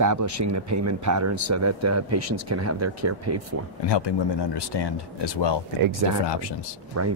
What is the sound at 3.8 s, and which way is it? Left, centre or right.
Speech, left.